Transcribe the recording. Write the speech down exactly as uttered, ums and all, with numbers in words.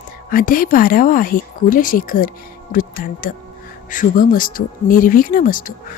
अध्याय बारावा आहे कुलशेखर वृत्तांत. शुभमस्तू, निर्विघ्नमस्तू.